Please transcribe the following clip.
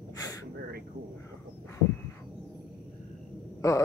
Very cool.